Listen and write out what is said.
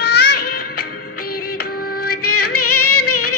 तेरी गोद में।